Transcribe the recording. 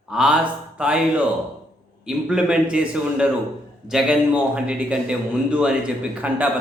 ఆ స్థాయిలో ఇంప్లిమెంట్ చేసి ఉండరు జగన్మోహన్ రెడ్డి కంటే ముందు అని చెప్పి ఘంటా.